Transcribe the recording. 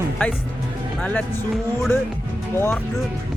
Guys, നല്ല ചൂട് pork.